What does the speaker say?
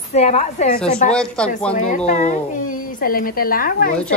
Se sueltan cuando y se le mete el agua.